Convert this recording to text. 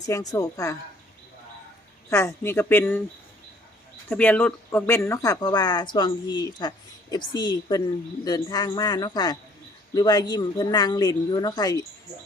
เสี่ยงโชคค่ะ ค่ะ นี่ก็เป็น ทะเบียนรถบักเบนเนาะค่ะ เพราะว่าช่วงที่ค่ะ FC เพิ่นเดินทางมาเนาะค่ะ หรือว่ายิ้มเพิ่นนั่งเล่นอยู่เนาะค่ะ